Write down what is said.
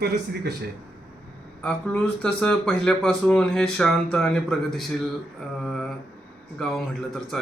परिस्थिती कशी आहे? अकलूज तसं पहिल्यापासून हे शांत आणि प्रगतिशील गाव म्हटलं तर चालेल.